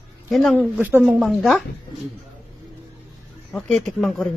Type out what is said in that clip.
Yan ang gusto mong mangga? Okay, tikman ko rin.